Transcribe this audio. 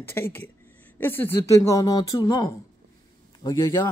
Take it. This has been going on too long. Oh, yeah, y'all.